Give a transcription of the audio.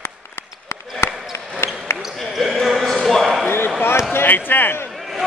And then there was one. 8-10.